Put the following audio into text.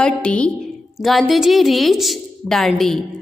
30, Gandhiji reached Dandi.